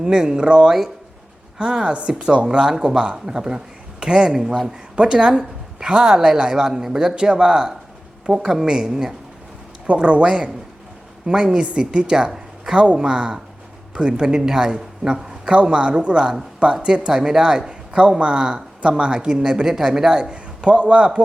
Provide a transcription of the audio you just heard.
152 ล้านกว่าบาทนะครับพี่น้อง แค่ 1 วัน เพราะฉะนั้นถ้าหลายๆ วันเนี่ย บ่าวยอดเชื่อว่าพวกเขมรเนี่ย พวกละแวกเนี่ย ไม่มีสิทธิ์ที่จะเข้ามาผืนแผ่นดินไทยเนาะ เข้ามารุกรานประเทศไทยไม่ได้ เข้ามาทำมาหากินในประเทศไทยไม่ได้ เพราะว่าพวก